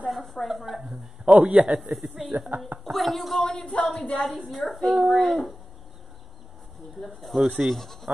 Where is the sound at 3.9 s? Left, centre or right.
Left.